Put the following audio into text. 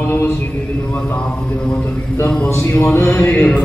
وسجودنا وتعبدنا وتقصيرنا يا.